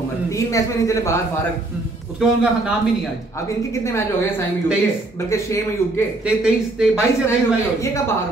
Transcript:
3 match में नहीं चले बाहर फारक, उसके बाद उनका नाम भी नहीं आया। अब इनके कितने मैच हो गए साइम अयूब के, बल्कि शेम अयूब के 23, 22 या 23 मैच हो गए। ये कब बाहर?